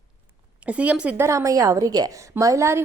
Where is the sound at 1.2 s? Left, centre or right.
Right.